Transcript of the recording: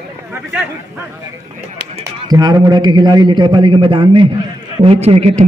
झारमुड़ा के खिलाड़ी लिटाईपाली के मैदान में वो एक।